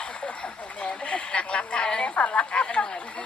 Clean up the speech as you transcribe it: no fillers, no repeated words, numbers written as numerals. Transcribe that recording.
แม่น นั่งรับทาน เงินหมื่น